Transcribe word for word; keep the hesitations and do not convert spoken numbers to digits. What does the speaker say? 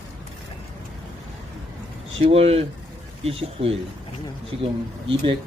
시월 이십구일 지금 이백.